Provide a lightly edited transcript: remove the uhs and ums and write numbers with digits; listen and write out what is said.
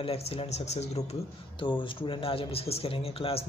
Excellent success group. तो student आज हम डिस्कस करेंगे क्लास।